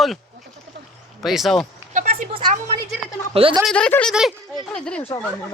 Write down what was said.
Paisaw. Tapos si boss amo manager ito na. Oh, dali, dali, dali, dali. Dali, dali, usama mo.